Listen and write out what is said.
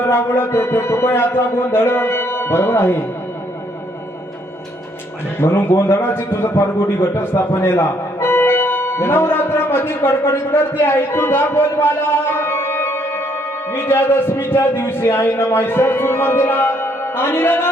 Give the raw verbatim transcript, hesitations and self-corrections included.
रांगोळ तेथे तुकयाचा गोंधळ. बरोबर आहे. म्हणून गोंधळाची तुझं फारगुडी घटस्थापनेला नवरात्रामध्ये कडकडीत करते आई तुझा बोलबाला. विजयादशमीच्या दिवशी आईनं महिषासूर दिला. आणि.